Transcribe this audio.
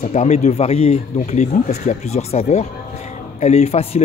Ça permet de varier donc les goûts parce qu'il y a plusieurs saveurs. Elle est facile.